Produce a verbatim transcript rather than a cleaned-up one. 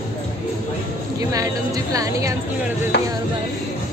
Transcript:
ये मैडम जी प्लान ही कैंसिल कर देती हैं हर बार।